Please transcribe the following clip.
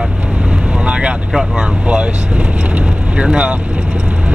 When I got the cutworm place. Sure enough.